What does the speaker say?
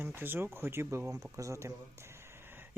МТЗОК хотів би вам показати.